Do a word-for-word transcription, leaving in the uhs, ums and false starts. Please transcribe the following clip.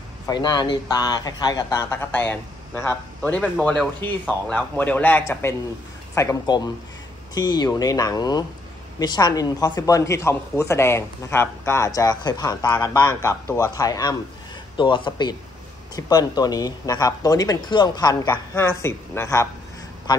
ไฟหน้านี่ตาคล้ายๆกับตาตั๊กแตนนะครับ ตัวนี้เป็นโมเดลที่ สอง แล้ว โมเดลแรกจะเป็นไฟกลมๆ ที่อยู่ในหนัง Mission Impossible ที่ทอมครูซแสดงนะครับ ก็อาจจะเคยผ่านตากันบ้างกับตัว Triumph ตัว Speed Triple ตัวนี้นะครับ ตัวนี้เป็นเครื่องพันกับห้าสิบนะครับ